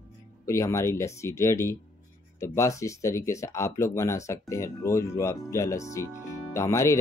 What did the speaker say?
और ये हमारी लस्सी रेडी। तो बस इस तरीके से आप लोग बना सकते हैं रोज़ रूह अफ़ज़ा लस्सी। तो हमारी।